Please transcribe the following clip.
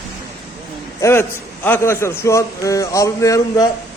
Evet arkadaşlar, şu an abim de yanımda.